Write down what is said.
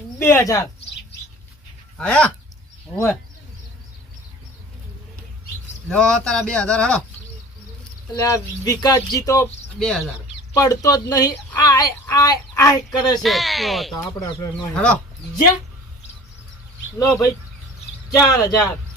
2000. આયા. ઓવે. લો તારા 2000, હેડો. એટલે આ વિકાસજી તો 2000. પડતો જ નહીં, આય આય આય કરે છે. તો આપણે હેડો. જે લો ભાઈ, 4000.